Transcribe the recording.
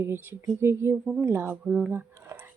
গেছি, ঢুকে গিয়েও কোনো লাভ হলো না।